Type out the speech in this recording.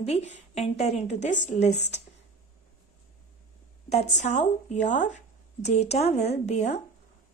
Be enter into this list. That's how your data will be a.